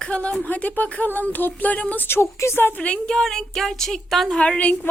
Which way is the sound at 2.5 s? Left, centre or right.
Left.